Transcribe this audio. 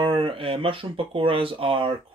Our mushroom pakoras are